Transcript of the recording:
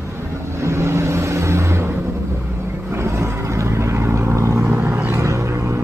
(no speech)